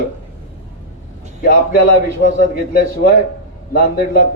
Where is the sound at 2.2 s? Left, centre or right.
Left.